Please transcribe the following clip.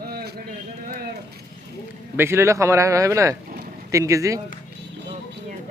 বেশি লইলে খামার রাখা হবে না? 3 কেজি।